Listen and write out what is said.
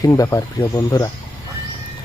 ব্যাপার প্রিয় বন্ধুরা।